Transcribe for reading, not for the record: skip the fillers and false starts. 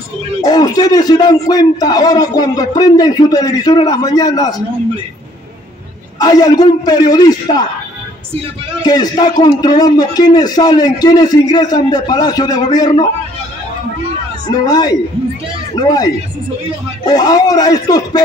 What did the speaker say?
O ustedes se dan cuenta ahora cuando prenden su televisor en las mañanas, ¿hay algún periodista que está controlando quiénes salen, quiénes ingresan de Palacio de Gobierno? No hay, no hay. O ahora estos